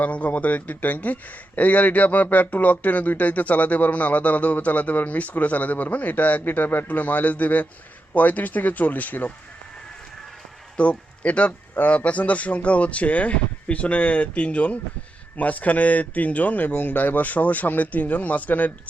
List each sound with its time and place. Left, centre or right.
0.0 s speech: left
10.8 s speech: left